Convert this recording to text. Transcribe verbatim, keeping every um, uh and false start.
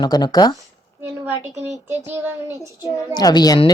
కనుక నేను వాటికి నిత్య జీవమునిచ్చుచున్నాను. అవి.